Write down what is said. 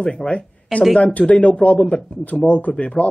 Right? Sometimes today no problem, but tomorrow could be a problem.